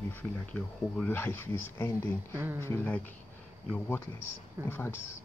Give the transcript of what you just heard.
You feel like your whole life is ending. You feel like you're worthless. In fact,